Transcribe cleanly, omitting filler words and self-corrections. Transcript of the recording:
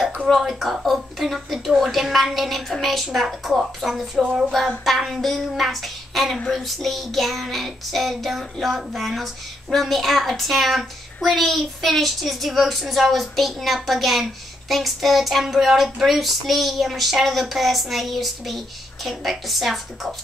Karate cop opened up the door, demanding information about the corpse on the floor. Got a bamboo mask and a Bruce Lee gown, and it said, "Don't like vandals, run me out of town." When he finished his devotions, I was beaten up again. Thanks to that embryonic Bruce Lee, I'm a shadow of the person I used to be. Kicked back to south, the cops.